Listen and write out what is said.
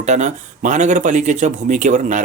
कोर्टानं महानगरपालिकेच्या भूमिकेवर.